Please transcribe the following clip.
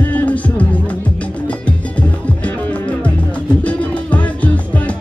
And her son. Living the life just like.